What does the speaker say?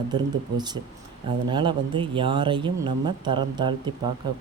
அதிர்ந்து போச்சு. அதனால் வந்து யாரையும் நம்ம தரம் தாழ்த்தி பார்க்க.